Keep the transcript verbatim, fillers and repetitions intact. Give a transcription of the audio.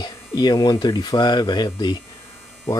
E M one thirty-five. I have the